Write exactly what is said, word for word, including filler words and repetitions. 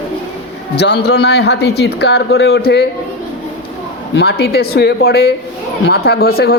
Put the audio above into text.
যন্ত্রণায় হাতি চিৎকার করে ওঠে, মাটিতে শুয়ে পড়ে, মাথা ঘষে ঘষে।